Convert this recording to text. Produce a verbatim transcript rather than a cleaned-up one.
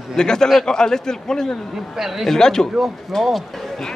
Le quedaste al, al este, ¿cómo es el, el gacho? Yo, no.